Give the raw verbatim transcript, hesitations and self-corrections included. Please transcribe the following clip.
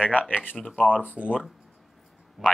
X to the power four.